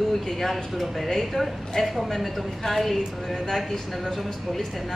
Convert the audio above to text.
Και για άλλους tour operator. Εύχομαι με τον Μιχάλη τον Βερεδάκη, συνεργαζόμαστε πολύ στενά.